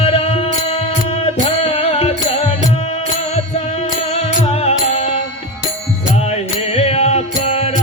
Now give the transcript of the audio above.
अपराध जनाचा, साहे.